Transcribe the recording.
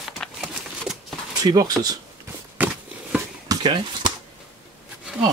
Two boxes. Okay. Oh,